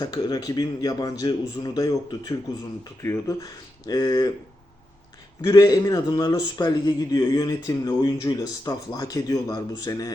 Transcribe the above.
Rakibin yabancı uzunu da yoktu. Türk uzunu tutuyordu. Güre emin adımlarla Süper Lig'e gidiyor. Yönetimle, oyuncuyla, staffla hak ediyorlar bu sene.